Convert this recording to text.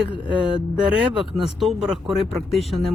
Деревах на стовбурах кори практично немає.